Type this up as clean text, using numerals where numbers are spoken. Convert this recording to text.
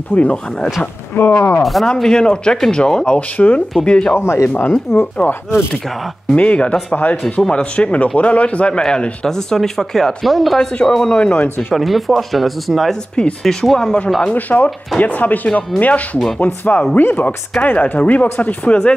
Pulli noch an, Alter. Boah. Dann haben wir hier noch Jack and Jones. Auch schön. Probiere ich auch mal eben an. Oh, Digga. Mega, das behalte ich. Guck mal, das steht mir doch, oder Leute? Seid mal ehrlich. Das ist doch nicht verkehrt. 39,99 €. Kann ich mir vorstellen. Das ist ein nices Piece. Die Schuhe haben wir schon angeschaut. Jetzt habe ich hier noch mehr Schuhe. Und zwar Reeboks. Geil, Alter. Reeboks hatte ich früher sehr,